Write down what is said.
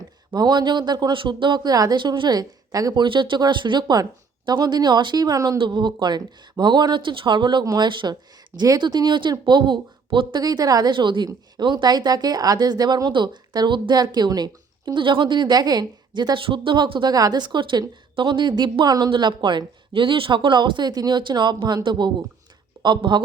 ভগবান যখন তার কোনো শুদ্ধ ভক্তের আদেশ অনুসারে তাকে পরিচর্যা করার সুযোগ পান, তখন তিনি অসীম আনন্দ উপভোগ করেন। ভগবান হচ্ছেন সর্বলোক মহেশ্বর। যেহেতু তিনি হচ্ছেন প্রভু, প্রত্যেকেই তার আদেশ অধীন এবং তাই তাকে আদেশ দেওয়ার মতো তার ঊর্ধ্বে আর কেউ নেই। কিন্তু যখন তিনি দেখেন যে তার শুদ্ধ ভক্ত তাকে আদেশ করছেন, তখন তিনি দিব্য আনন্দ লাভ করেন। যদিও সকল অবস্থায় তিনি হচ্ছেন অভ্রান্ত প্রভু।